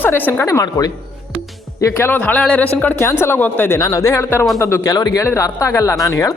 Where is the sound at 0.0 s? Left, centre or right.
Left.